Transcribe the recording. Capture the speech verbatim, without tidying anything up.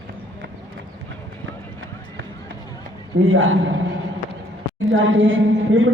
ಈಗ.